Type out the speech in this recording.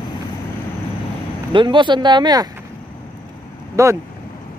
Doon boss, ang dami ah. Doon.